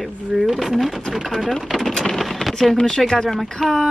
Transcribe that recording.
Rude, isn't it, Ricardo? So I'm going to show you guys around my car.